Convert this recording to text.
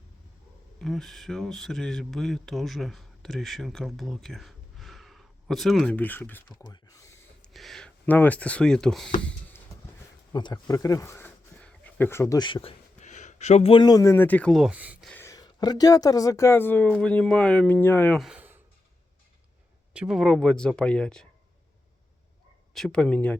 Ну все, с резьбы тоже трещинка в блоке. Оце мене більше безпокоїть. Навести суєту. Отак прикрив, щоб якщо дощик, щоб воно не натекло. Радіатор заказую, винімаю, міняю. Чи попробовать запаять. Чи поменять.